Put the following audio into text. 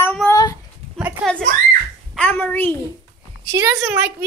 Alma, my cousin Amarie. She doesn't like me.